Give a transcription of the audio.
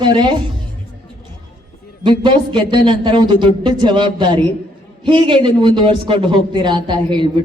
ಅವರೇ, big boss ಗೆದ್ದ ನಂತರ ಒಂದು ದೊಡ್ಡ ಜವಾಬ್ದಾರಿ, ಹೇಗೆ ಇದನ್ನು ಮುಂದುವರ್ಸ್ಕೊಂಡು ಹೋಗ್ತೀರಾ ಅಂತ ಹೇಳ್ಬಿಟ್ಟು.